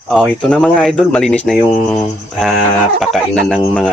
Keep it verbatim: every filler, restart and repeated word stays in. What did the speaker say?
Oh, ito na mga idol, malinis na yung ah, pakainan ng mga